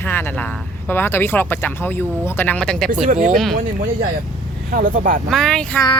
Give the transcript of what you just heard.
5นั่นล่ะเพราะว่าเขาก็มีคลอกประจำเฮาอยู่เขาก็นั่งมาตั้งแต่ ไปซื้อแบบนี้ เปิดวง เป็นม้วนเนี่ยม้วนใหญ่ๆแบบ500กว่าบาทมั้ง ไม่ค่ะ